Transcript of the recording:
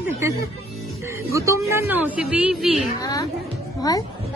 Gutom na no, si baby. Mahal?